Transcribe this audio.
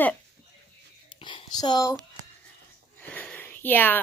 So, yeah.